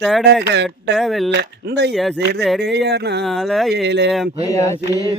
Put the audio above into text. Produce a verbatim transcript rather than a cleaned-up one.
தடை கட்டவில்லை இந்த சீர்தெரியார் நாளையிலே. ஐயா.